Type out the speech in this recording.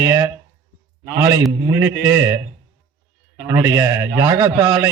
நாளை முன்னிட்டு தன்னுடைய யாகசாலை.